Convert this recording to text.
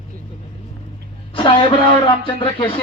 Sahebrao Ramchandra खेसे.